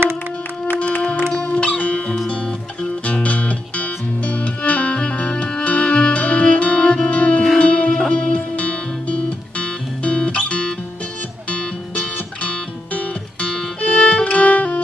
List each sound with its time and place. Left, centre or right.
0.7 s music: left
3.1 s music: left
8.5 s music: left